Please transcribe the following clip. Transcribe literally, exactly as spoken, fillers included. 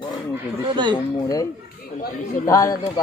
Servisyo kumo day. Tahan na to.